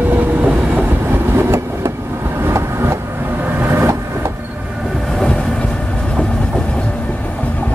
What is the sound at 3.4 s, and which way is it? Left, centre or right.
Vehicle, right.